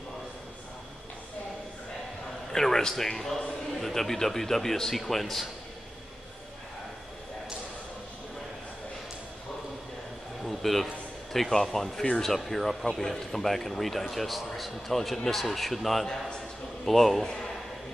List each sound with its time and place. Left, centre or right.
2.5 s a man's voice: centre
10.4 s a sound: centre
11.5 s a man's voice: centre
17.2 s a man's voice: centre